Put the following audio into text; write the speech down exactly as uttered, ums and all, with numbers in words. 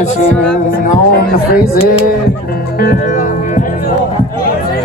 On the phrases.